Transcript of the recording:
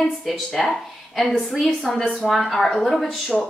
Hand stitch that. And the sleeves on this one are a little bit